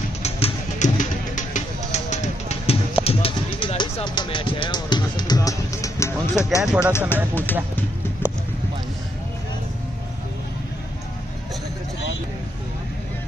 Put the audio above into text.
साहब का मैच है और उनसे कहें थोड़ा सा, मैंने पूछना।